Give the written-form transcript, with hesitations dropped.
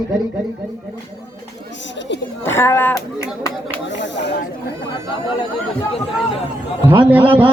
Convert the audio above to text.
હા મેલા.